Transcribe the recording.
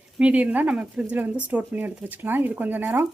மீதி இருந்தால் நம்ம ஃப்ரிட்ஜில் வந்து ஸ்டோர் பண்ணி எடுத்து வச்சுக்கலாம். இது கொஞ்சம் நேரம்.